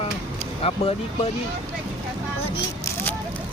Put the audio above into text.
อ่ะเปิดอีกเปิดอีก เปิดอีก